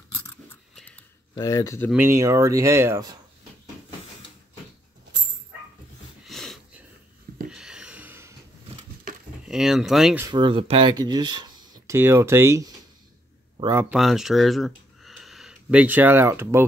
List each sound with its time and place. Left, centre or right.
0.2 s a sound: centre
1.3 s speech: centre
1.9 s speech: centre
6.2 s wheeze: centre
7.4 s a sound: centre
9.1 s a sound: right
9.5 s speech: centre
10.2 s speech: right
13.8 s speech: centre